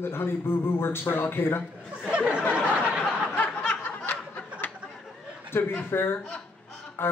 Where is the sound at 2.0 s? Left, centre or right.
Centre.